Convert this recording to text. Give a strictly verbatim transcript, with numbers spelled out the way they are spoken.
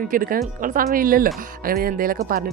എനിക്ക് എടുക്കാൻ ഉള്ള സമയമില്ലല്ലോ. അങ്ങനെ ഞാൻ എന്തെങ്കിലുമൊക്കെ പറഞ്ഞിട്ട്.